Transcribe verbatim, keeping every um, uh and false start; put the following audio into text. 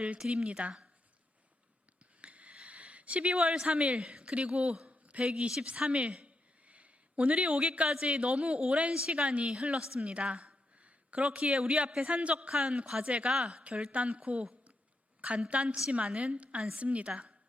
드립니다. 십이월 삼일 그리고 백이십삼 일, 오늘이 오기까지 너무 오랜 시간이 흘렀습니다. 그렇기에 우리 앞에 산적한 과제가 결단코 간단치만은 않습니다.